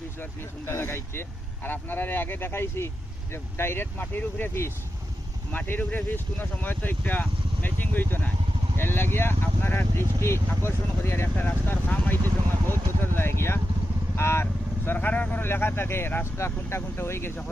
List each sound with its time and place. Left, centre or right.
0.2 s speech: left